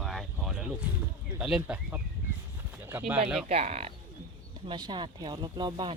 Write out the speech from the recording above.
ไปพอแล้วลูก ไปเล่นไปครับ เดี๋ยวกลับ นี่บ้านแล้ว บรรยากาศ ธรรมชาติแถวรอบๆบ้าน